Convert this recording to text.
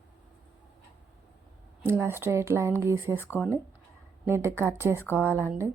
ఇలా straight line గీసేసుకొని నీట్గా cut చేసుకోవాలండి.